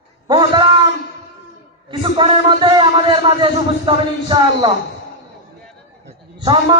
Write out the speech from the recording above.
মোহতারাম কিছুক্ষণের মধ্যে আমাদের মাঝে এসে উপস্থিত হবেন ইনশাআল্লাহ। সম্মান।